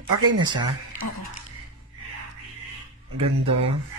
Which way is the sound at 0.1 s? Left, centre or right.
Right.